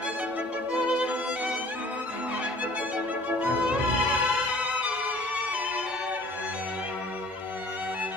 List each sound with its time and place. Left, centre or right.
0.8 s music: right
3.3 s music: right